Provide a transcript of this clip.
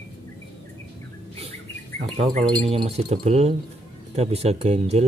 Atau kalau ininya masih tebel, kita bisa ganjel.